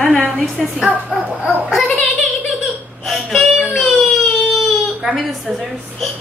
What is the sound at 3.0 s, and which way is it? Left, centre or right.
Baby cry, centre.